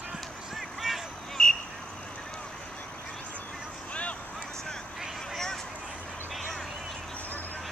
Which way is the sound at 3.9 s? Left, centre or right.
Left.